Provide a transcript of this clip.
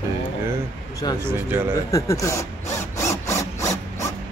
O'shancha Rezinkalar.